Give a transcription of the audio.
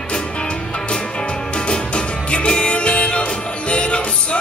Give me a little.